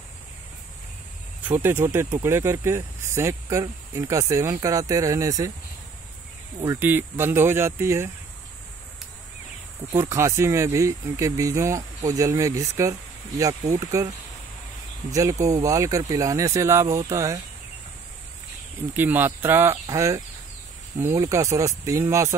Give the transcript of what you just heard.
छोटे छोटे टुकड़े करके सेंक कर इनका सेवन कराते रहने से उल्टी बंद हो जाती है। कुकुर खांसी में भी इनके बीजों को जल में घिसकर या कूटकर जल को उबाल कर पिलाने से लाभ होता है। इनकी मात्रा है मूल का सुरस 3 मासा।